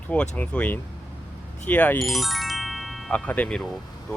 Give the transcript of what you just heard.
투어 장소인 TI 아카데미로 또.